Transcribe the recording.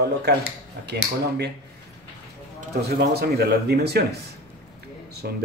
Local aquí en Colombia. Entonces vamos a mirar las dimensiones. Son